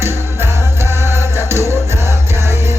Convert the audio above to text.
นาคาจตุทักใหญ่